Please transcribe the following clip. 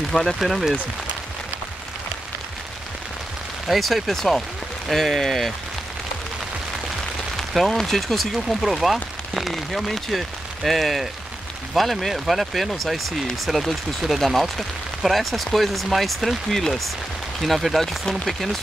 E vale a pena mesmo. É isso aí, pessoal. Então a gente conseguiu comprovar que realmente vale a pena usar esse selador de costura da Náutica para essas coisas mais tranquilas, que na verdade foram pequenos.